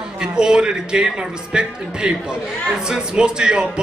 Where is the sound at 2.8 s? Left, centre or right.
Centre.